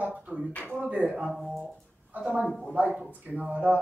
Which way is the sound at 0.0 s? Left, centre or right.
Centre.